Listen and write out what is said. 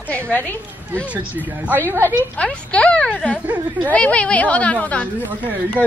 Okay, ready? We tricked you guys. Are you ready? I'm scared. Wait, wait, wait, hold on, hold on. Okay, are you guys